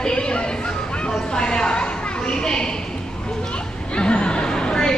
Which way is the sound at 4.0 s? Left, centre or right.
Left.